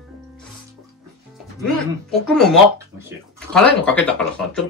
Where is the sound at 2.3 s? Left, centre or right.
Centre.